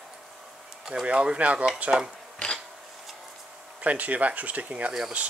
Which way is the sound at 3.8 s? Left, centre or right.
Right.